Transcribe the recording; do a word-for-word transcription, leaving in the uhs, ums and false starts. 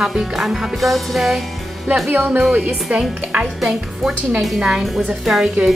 Happy, I'm a happy girl today. Let me all know what you think. I think fourteen ninety-nine was a very good